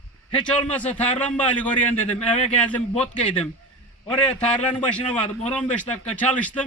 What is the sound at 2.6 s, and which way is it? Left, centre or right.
Speech, centre.